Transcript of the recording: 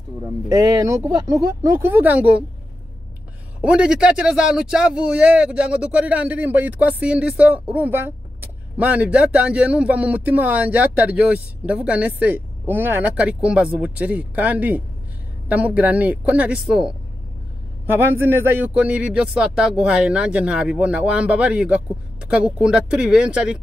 Ni ukuvuga ngo ubundi igitekerezo ahantu cyavuye kugira ngo dukore iriya ndirimbo yitwa Sindi So, urumva man, byatangiye numva mu mutima wanjye hataryoshye. Ndavuga nese umwana kari kumbaza ubuceri, kandi ndamubwira ni ko ntari so, nkaba nzi neza yuko niba ibyo so ataguhaye nanjye ntabibona, wambabariye tukagukunda turi benshi ariko.